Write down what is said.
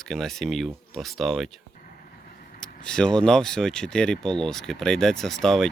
На сім'ю поставити. Всього-навсього 4 полоски. Прийдеться ставити.